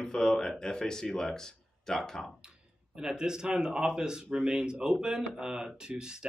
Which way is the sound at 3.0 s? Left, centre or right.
Centre.